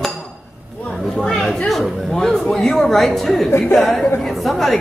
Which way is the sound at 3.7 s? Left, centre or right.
Centre.